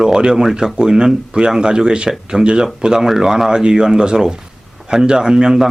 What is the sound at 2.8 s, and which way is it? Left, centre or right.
Speech, centre.